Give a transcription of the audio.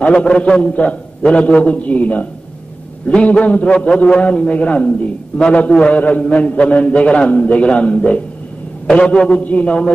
Alla presenza della tua cugina. L'incontro tra due anime grandi, ma la tua era immensamente grande, grande, e la tua cugina.